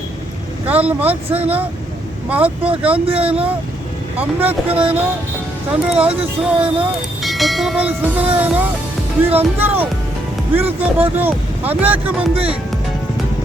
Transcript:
Karl Marx అయినా, మహాత్మా గాంధీ అయినా, అంబేద్కర్ అయినా, చండ్ర రాజేశ్వరరావు అయినా, పుచ్చలపల్లి సుందరయ్య అయినా, వీరందరూ, వీరితో పాటు అనేక మంది.